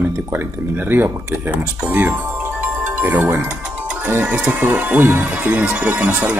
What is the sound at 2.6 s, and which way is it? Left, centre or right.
Music, right.